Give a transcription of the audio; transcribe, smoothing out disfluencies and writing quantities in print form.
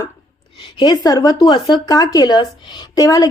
हे सर्व तू असं का केलंस? तेव्हा.